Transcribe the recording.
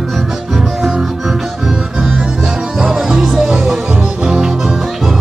La guitarra dice.